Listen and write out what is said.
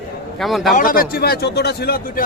কেমন দাম কত? বেচছি ভাই, 14টা ছিল, দুইটা।